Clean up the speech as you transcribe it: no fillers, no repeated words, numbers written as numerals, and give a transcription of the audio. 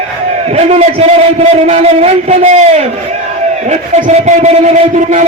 2 లక్షల రైతుల రుణాలను వెంటనే, 2 లక్షల పైబడిన రైతు రుణాలు.